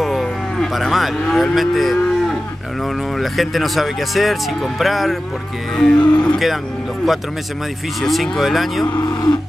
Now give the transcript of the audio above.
Para mal, realmente no, la gente no sabe qué hacer, si comprar, porque nos quedan los 4 meses más difíciles, 5 del año.